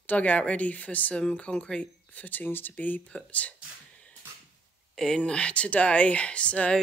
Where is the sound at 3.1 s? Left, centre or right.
Left.